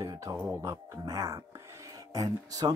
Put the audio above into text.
to hold up the map. And some